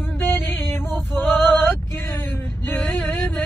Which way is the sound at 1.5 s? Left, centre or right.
Left.